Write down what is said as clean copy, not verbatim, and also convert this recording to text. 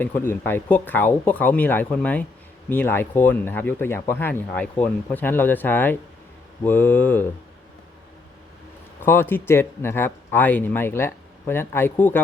เป็นคนอื่นไป พวกเขา พวกเขามีหลายคนไหม มีหลายคนนะครับ ยกตัวอย่างป .5 นี่หลายคน เพราะฉะนั้นเราจะใช้ were ข้อที่ 7 นะครับ I นี่มาอีกแล้ว เพราะฉะนั้น I คู่กับ